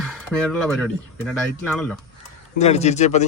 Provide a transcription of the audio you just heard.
മേലുള്ള പരിപാടി. പിന്നെ ഡയറ്റിലാണല്ലോ. എന്തിനാണ് ചിരിച്ചപ്പോ?